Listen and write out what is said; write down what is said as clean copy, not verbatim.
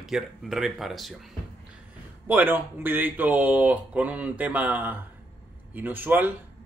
Cualquier reparación. Bueno, un videito con un tema inusual.